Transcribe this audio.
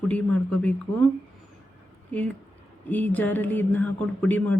ಪುಡಿ ಮಾಡ್ಕೋಬೇಕು. ಈ ಜಾರಲ್ಲಿ ಇದನ್ನ ಹಾಕೊಂಡು ಪುಡಿ.